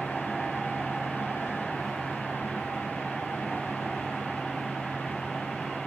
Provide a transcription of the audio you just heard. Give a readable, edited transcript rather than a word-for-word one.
(no speech)